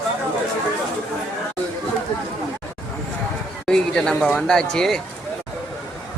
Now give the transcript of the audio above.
கிட்ட நம்ம வந்தாச்சு.